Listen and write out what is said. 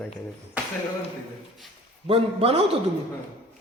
सगळं बनतं इथं. बनवता तुम्ही?